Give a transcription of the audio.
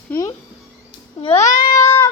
Hmm? Wow!